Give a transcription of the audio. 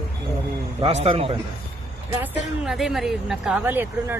రాజ్ తరుణ్ పైన. రాజ్ తరుణ్ అదే మరి నాకు కావాలి, ఎక్కడున్నాడు.